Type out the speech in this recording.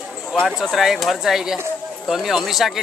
वार चौतरा घर जाई गया। तो हमें हमेशा के।